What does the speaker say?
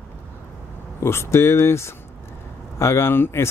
Ustedes hagan